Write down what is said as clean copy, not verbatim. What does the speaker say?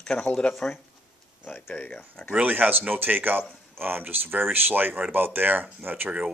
Kind of hold it up for me. Like, there you go. Okay. Really has no take up, just very slight right about there. That trigger.